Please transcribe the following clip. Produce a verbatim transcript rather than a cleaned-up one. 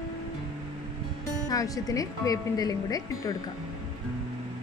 ആവശ്യത്തിന് വേപ്പിന്റെ ഇലയും കൂടെ ഇട്ട് കൊടുക്കാം.